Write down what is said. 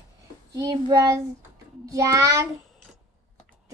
Zebras, Jag.